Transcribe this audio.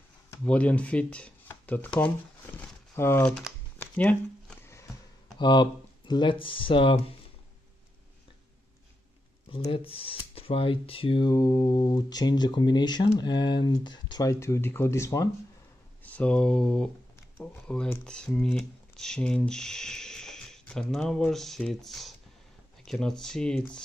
Vodyanfit.com. Yeah. Let's try to change the combination and try to decode this one. So let me change the numbers. It's, I cannot see, it's